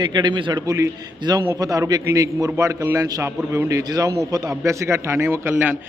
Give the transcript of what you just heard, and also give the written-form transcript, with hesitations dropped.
Academy झडपोली, Jijau मोफत आरोग्य clinic Murbad, कल्याण, शहापूर, भिवंडी, जिजाऊ मोफत अभ्यासिका ठाणे व कल्याण.